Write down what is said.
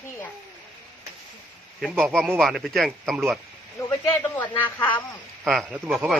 ที่อ่ะ เห็นบอกว่าเมื่อวานเนี่ยไปแจ้งตำรวจ หนูไปแจ้งตำรวจนาคำ แล้วตำรวจเขาว่า